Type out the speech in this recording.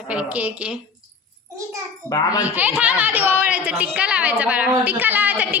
Cake आहे. बाबांचे. ए थांब, आधी ओवाळायचं, टिक्का लावायचा बाळा, टिक्का लावायचा.